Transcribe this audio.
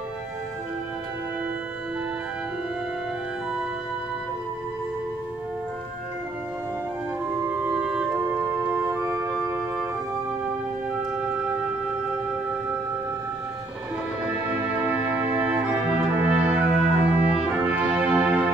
(no speech)